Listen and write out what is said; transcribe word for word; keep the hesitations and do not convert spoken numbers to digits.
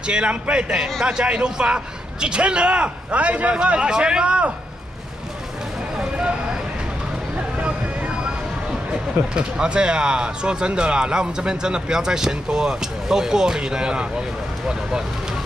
一个人八块，大家一路发一千二，来一千块，一千块。阿这啊，说真的啦，来我们这边真的不要再嫌多了，都过你了啦。